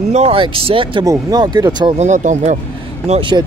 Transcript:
Not acceptable, not good at all. They're not done well. Not shed.